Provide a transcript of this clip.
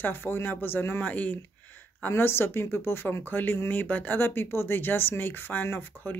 Afona abuza noma ini. I'm not stopping people from calling me, but other people, they just make fun of calling.